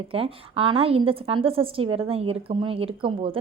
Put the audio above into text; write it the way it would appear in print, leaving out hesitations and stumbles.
இருக்கேன். ஆனால் இந்த கந்த சஷ்டி விரதம் இருக்கும்போது.